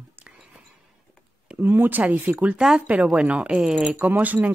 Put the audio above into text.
Mucha dificultad, pero bueno, como es un